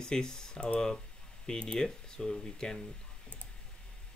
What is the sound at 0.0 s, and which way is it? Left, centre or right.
Speech, centre.